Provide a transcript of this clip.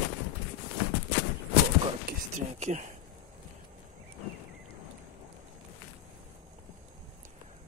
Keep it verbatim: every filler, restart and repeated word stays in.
Vou colocar aqui esse trem aqui.